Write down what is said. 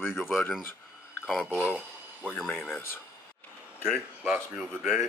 League of Legends, comment below what your main is. Okay, last meal of the day.